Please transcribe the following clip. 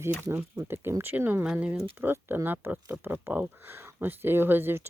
Видно. Таким чином у мене він просто-напросто пропав. Ось я його зівчатами.